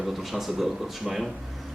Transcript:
Tą szansę otrzymają.